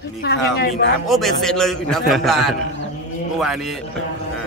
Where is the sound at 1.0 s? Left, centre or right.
Centre.